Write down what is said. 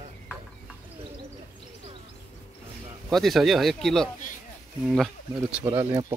कति छ यो? 1 किलो। ल, मेरो छोराले यहाँ।